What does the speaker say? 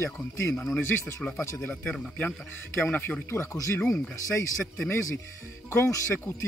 Continua, non esiste sulla faccia della terra una pianta che ha una fioritura così lunga, 6-7 mesi consecutivi.